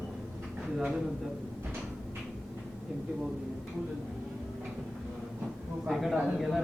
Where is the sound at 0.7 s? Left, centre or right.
Centre.